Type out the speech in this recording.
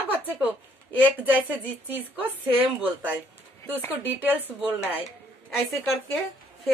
बच्चे को एक जैसे चीज को सेम बोलता है, तो उसको डिटेल्स बोलना है ऐसे करके।